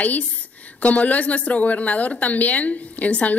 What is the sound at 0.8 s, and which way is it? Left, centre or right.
A woman's voice, left.